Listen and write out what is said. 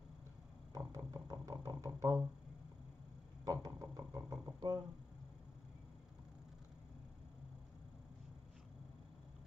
Bum, bum, bum, bum, bum, bum, bum, bum. Bum, bum, bum, bum, bum, bum, bum, bum.